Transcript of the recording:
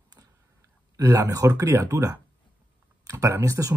La mejor criatura. Para mí este es uno